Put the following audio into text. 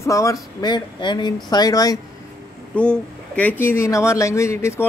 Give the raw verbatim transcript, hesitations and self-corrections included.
Flowers made and in side wise two catches in our language it is called.